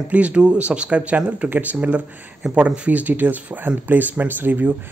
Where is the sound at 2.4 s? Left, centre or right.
Centre.